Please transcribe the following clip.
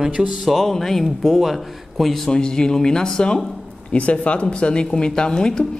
O sol, né, em boas condições de iluminação. Isso é fato, não precisa nem comentar muito.